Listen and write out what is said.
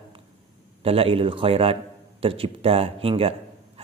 Dalailul Khairat tercipta hingga.